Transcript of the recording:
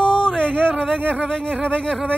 En RD, en RD, en RD, en RD.